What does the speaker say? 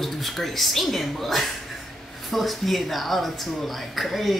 Do straight singing, but folks be in the auto-tune like crazy.